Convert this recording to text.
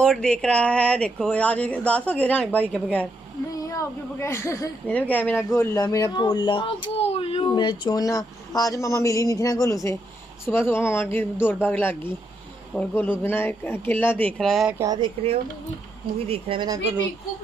और देख रहा है, देखो आज उदास हो गया रेहान भाई के बगैर। नहीं, आपके बगैर। मेरे बगैर मेरा गोला, मेरा पोला, मेरा चोना। आज मामा मिली नहीं थी ना गोलू से, सुबह सुबह मामा की दौड़ भाग लग गई और गोलू बिना अकेला देख रहा है। क्या देख रहे हो? मूवी देख रहा है मेरा गोलू।